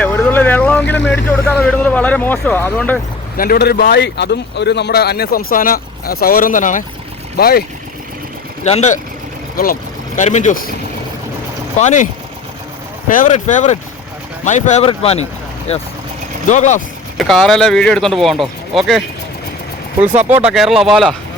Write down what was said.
ഒരു തുള്ളി വെള്ളമെങ്കിലും മേടിച്ചു കൊടുക്കാതെ വിടുന്നത് വളരെ മോശമാണ്. അതുകൊണ്ട് എന്റെ ഇവിടെ ഒരു ബായ്, അതും ഒരു നമ്മുടെ അന്യ സംസ്ഥാന സഹോദരൻ തന്നെയാണ്. ബായ്, രണ്ട് വെള്ളം, കരിമ്പിൻ juice, pani, favourite, my favourite pani. Yes, though glass. കാറിലെ വീഡിയോ എടുത്തോണ്ട് പോകണ്ടോ? ഓക്കെ, ഫുൾ സപ്പോർട്ടാ കേരള വാല.